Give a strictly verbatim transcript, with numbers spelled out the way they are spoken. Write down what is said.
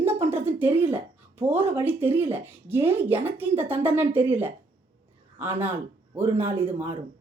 என்ன பண்றதுன்னு தெரியல, போற வழி தெரியல, ஏன் எனக்கு இந்த தண்டனைன்னு தெரியல. ஆனால் ஒரு நாள் இது மாறும்.